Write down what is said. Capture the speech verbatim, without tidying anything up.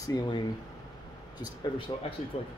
Ceiling, just ever so, actually it's like